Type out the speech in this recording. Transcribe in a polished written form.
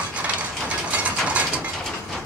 (no speech)